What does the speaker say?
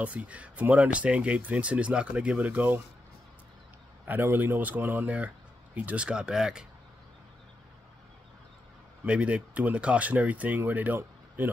From what I understand, Gabe Vincent is not going to give it a go. I don't really know what's going on there. He just got back. Maybe they're doing the cautionary thing where they don't,